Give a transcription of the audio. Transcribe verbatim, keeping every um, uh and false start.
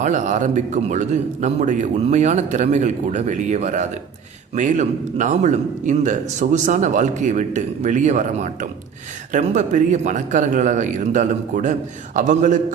வாழ ஆரம்பிக்கும் பொழுது நம்முடைய உண்மையான திறமைகள் கூட வெளியே வராது. மேலும் நாமளும் இந்த சொகுசான வாழ்க்கையை விட்டு வெளியே வர மாட்டோம். ரொம்ப பெரிய பணக்காரர்களாக இருந்தாலும் கூட அவங்களுக்கு.